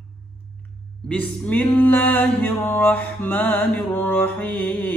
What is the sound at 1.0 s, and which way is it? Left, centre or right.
Male singing, centre.